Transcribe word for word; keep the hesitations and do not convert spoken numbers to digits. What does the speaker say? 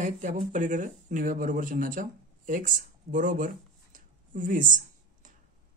आहेत ते आपण पलीकडे नेऊया बरोबर चिन्हाच्या. एक्स बरोबर वीस.